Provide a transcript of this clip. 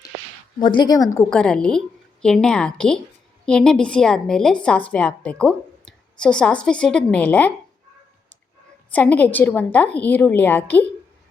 ಮೊದಲಿಗೆ ಒಂದು ಕುಕ್ಕರಲ್ಲಿ ಎಣ್ಣೆ ಹಾಕಿ, ಎಣ್ಣೆ ಬಿಸಿ ಆದಮೇಲೆ ಸಾಸಿವೆ ಹಾಕಬೇಕು. ಸೊ ಸಾಸಿವೆ ಸಿಡಿದ ಮೇಲೆ ಸಣ್ಣಗೆ ಹೆಚ್ಚಿರುವಂಥ ಈರುಳ್ಳಿ ಹಾಕಿ.